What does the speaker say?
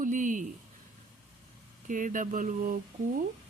Kooli, KOO ಕು.